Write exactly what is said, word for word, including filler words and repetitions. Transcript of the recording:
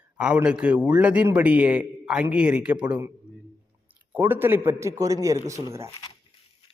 அவனுக்கு உள்ளதின்படியே அங்கீகரிக்கப்படும். கொடுத்தலை பற்றி கொரிந்தியருக்கு சொல்கிறார்.